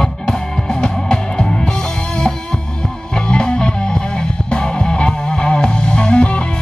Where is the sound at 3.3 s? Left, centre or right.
Centre.